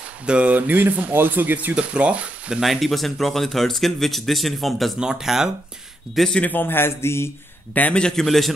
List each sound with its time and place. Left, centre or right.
0.3 s speech: right
1.8 s speech: right
2.6 s speech: centre
5.0 s speech: centre
6.4 s a man's voice: left
7.9 s a man's voice: centre